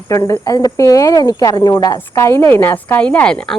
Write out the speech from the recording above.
ഉണ്ട്. അതിന്റെ പേരെനിക്കറിഞ്ഞൂടാ. സ്കൈലൈൻ.